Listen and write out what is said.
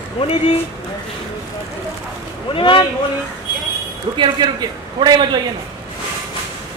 Moni ji, Moni ma'am, रुकिए रुकिए रुकिए, थोड़ा ही बाजू आइए ना।